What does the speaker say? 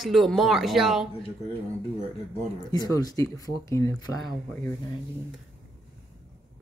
Little marks, y'all. That just they don't do right. That butter right there. You supposed to stick the fork in the flour every now and then.